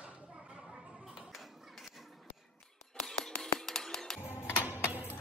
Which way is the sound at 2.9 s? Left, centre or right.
Centre.